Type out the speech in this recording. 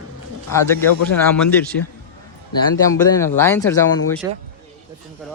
આ જગ્યા ઉપર છે ને આ મંદિર છે ને આનાથી આમ બધાને લાઈનસર જવાનું હોય છે દર્શન કરવા.